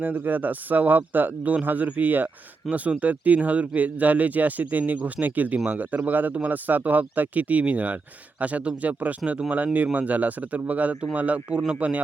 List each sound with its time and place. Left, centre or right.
0.0 s speech: right